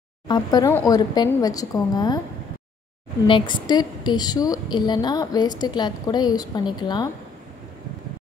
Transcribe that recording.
அப்புறம் ஒரு பென் வச்சுக்கோங்க. நெக்ஸ்ட்டு டிஷ்யூ இல்லைன்னா வேஸ்ட்டு கிளாத் கூட யூஸ் பண்ணிக்கலாம்.